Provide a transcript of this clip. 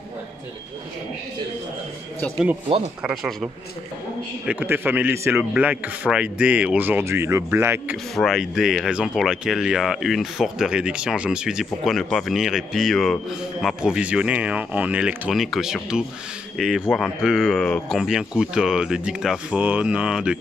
Сейчас, минутку, ладно? Хорошо, жду. Écoutez, famille, c'est le Black Friday aujourd'hui. Le Black Friday, raison pour laquelle il y a une forte réduction. Je me suis dit pourquoi ne pas venir et puis m'approvisionner, hein, en électronique surtout et voir un peu combien coûte le dictaphone de